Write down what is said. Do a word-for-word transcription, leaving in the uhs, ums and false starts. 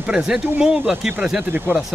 Presente, o mundo aqui presente de coração.